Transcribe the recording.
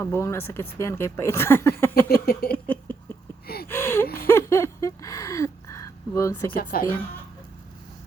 Buong na sakit sa tiyan kay pait. Buong sakit sa tiyan.